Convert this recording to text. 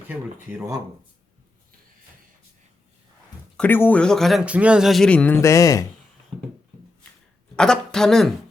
케이블 뒤로 하고. 그리고 여기서 가장 중요한 사실이 있는데, 아답타는